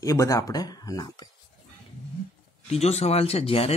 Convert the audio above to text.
એ બધા આપણે ના આપે. ત્રીજો સવાલ છે, જ્યારે